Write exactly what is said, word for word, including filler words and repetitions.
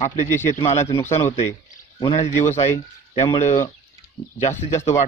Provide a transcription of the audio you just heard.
आपले जे शेतमालाचं नुकसान होतंय, उन्हाळ्याचे दिवस आहे, त्यामुळं जास्तीत जास्त वाट.